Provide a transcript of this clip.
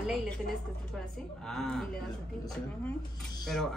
Ley le tenés que estripar así. Ah. Y le das aquí. Pero.